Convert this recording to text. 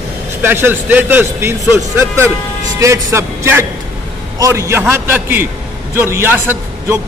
Special status, 370 state subject, और यहां तक कि जो रियासत जो।